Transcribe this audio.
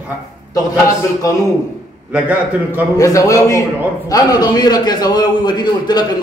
حق. تاخد حقك بالقانون. لجأت للقانون يا زواوي، أنا ضميرك يا زواوي، وديني قلت لك.